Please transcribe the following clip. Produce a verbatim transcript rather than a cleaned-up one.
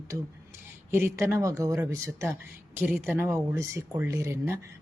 ಹಿರಿತನವ ಗೌರವಿಸುತ್ತ ಕಿರಿತನವ ಉಳಿಸಿಕೊಳ್ಳಿರೆನ್ನ.